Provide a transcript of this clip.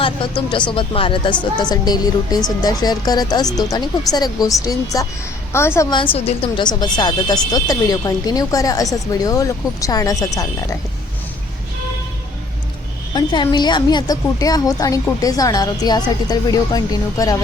मार्फत तुमच्यासोबत मारत असतो. तसं डेली रुटीनसुद्धा शेअर करत असतो आणि खूप साऱ्या गोष्टींचा संवाद सुद्धा तुमच्यासोबत साधत असतो. तर व्हिडिओ कंटिन्यू करा, असंच व्हिडिओ खूप छान असा चालणार आहे. पण फॅमिली, आम्ही आता कुठे आहोत आणि कुठे जाणार आहोत यासाठी तर व्हिडिओ कंटिन्यू करावा.